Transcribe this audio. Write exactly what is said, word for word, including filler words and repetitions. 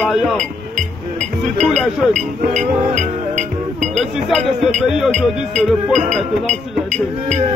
Vaillants, surtout les jeunes. Le succès de ce pays aujourd'hui se repose maintenant sur les jeunes.